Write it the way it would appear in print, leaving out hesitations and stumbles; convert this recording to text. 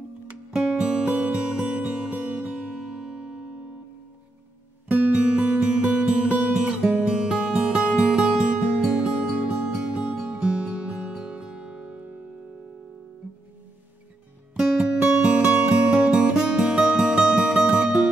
(no speech)